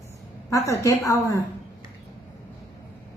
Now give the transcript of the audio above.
ผักก็เก็บเอาค่ะ